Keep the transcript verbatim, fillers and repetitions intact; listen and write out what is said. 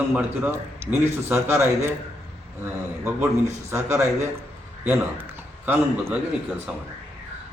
ಮಾಡ್ತೀರೋ, ಮಿನಿಸ್ಟ್ರ್ ಸಹಕಾರ ಇದೆ, ವಕ್ಫ್ ಬೋರ್ಡ್ ಮಿನಿಸ್ಟ್ರ್ ಸಹಕಾರ ಇದೆ, ಏನೋ ಕಾನೂನುಬದ್ಧವಾಗಿ ನೀವು ಕೆಲಸ ಮಾಡಿ.